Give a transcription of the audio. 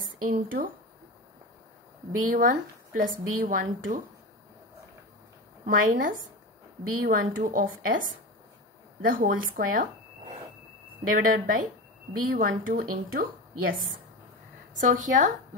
Into B1 plus B12 minus B12 of S the whole square divided by B12 into S. So here